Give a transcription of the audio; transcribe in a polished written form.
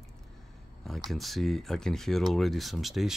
I can hear already some stations.